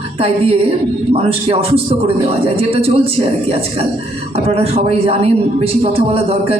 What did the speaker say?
তাই দিয়ে মানুষকে অসুস্থ করে দেওয়া যায়, যেটা চলছে আর কি আজকাল। আপনারা সবাই জানেন, বেশি কথা বলা দরকার।